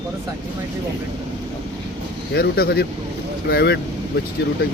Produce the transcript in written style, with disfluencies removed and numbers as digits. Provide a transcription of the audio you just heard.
परत सांजची मागीर ट्रीप ऑपरेट करता. ह्या रुटा खातीर प्रायवेट बसीचे रुटाक.